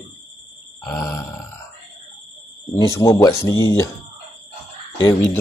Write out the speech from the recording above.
Ini semua buat sendiri je. Okay, withdraw.